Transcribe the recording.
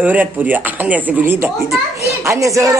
Öğret bu diyor. Annesi biliyor da. Annesi öğret.